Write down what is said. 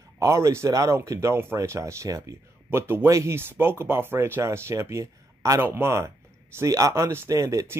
I already said I don't condone Franchise Champion, but the way he spoke about Franchise Champion, I don't mind. See, I understand that T.